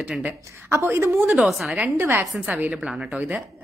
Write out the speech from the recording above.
അപ്പോൾ ഇത് 3 ഡോസാണ്, 2 vaccines available ആണ് കേട്ടോ. ഇത്.